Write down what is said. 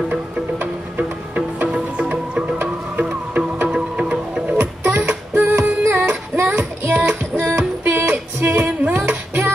따분한 나의 눈빛이.